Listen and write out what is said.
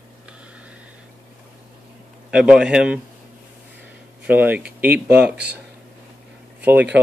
I bought him for like $8, fully